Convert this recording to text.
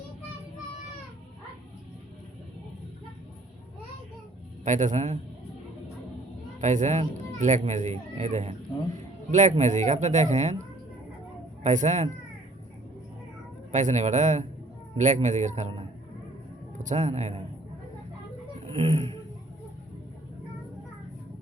পাইতেছেন? পাইছেন? Black magic, এই দেখেন ব্ল্যাক ম্যাজিক, আপনি দেখেন, পাইছেন? পাইছেন এবারে ব্ল্যাক ম্যাজিকের কারণে, বুঝছেন? এই দেখেন।